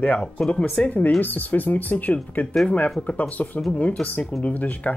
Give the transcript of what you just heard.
Ideal. Quando eu comecei a entender isso, isso fez muito sentido, porque teve uma época que eu estava sofrendo muito assim com dúvidas de carreira.